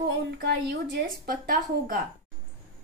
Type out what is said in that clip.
उनका यूजेस पता होगा।